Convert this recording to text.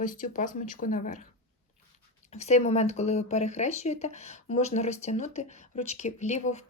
Ось цю пасмочку наверх. В цей момент, коли ви перехрещуєте, можна розтягнути ручки вліво.